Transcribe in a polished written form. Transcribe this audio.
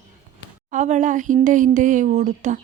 ಅವಳ ಹಿಂದೆ ಹಿಂದೆಯೇ ಓಡುತ್ತಾ.